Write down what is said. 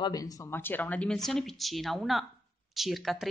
Vabbè, insomma, c'era una dimensione piccina, una circa